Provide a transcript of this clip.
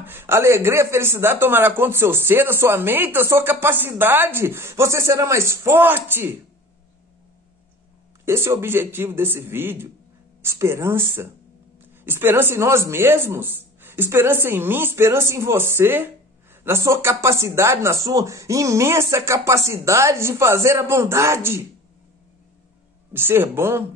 Alegria, felicidade tomará conta do seu ser, da sua mente, da sua capacidade. Você será mais forte. Esse é o objetivo desse vídeo. Esperança. Esperança em nós mesmos. Esperança em mim, esperança em você. Na sua capacidade, na sua imensa capacidade de fazer a bondade. De ser bom.